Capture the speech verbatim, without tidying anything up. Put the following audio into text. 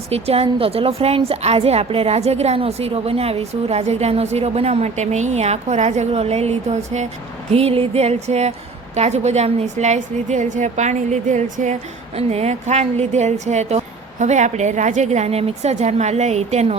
Kitchen. તો ચલો friends, આજે આપણે રાજગરાનો શીરો બનાવીશું. રાજગરાનો શીરો બનાવવા માટે મેં અહીંયા આખો રાજગરો લઈ લીધો છે, ઘી લીધેલ છે, કાજુ બદામની સ્લાઇસ લીધેલ છે, પાણી લીધેલ છે અને ખાંડ લીધેલ છે. તો હવે આપણે રાજગરાને મિક્સર જારમાં લઈ તેનો